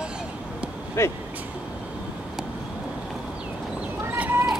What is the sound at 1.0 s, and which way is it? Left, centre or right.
Speech, left.